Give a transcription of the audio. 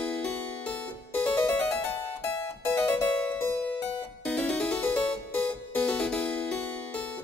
(no speech)